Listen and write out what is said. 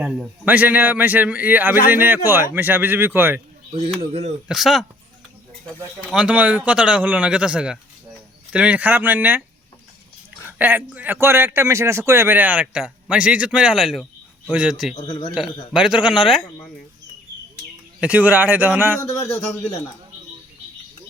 মানুষের নিয়ে মানুষের আবিজি নিয়ে কয়, মানুষ আবিজিবি কয়। দেখছ, অন তোমার কথাটা হলো না গেতাছে গা। তাহলে মানুষ খারাপ নাই না? করে একটা মেশের কাছে কয়ে বেড়ে আর একটা মানুষ ইজ্জত মেরে হালাইলো। ওই যদি বাড়ি দরকার না রে, কি করে আঠাই দাও না। দিলে না।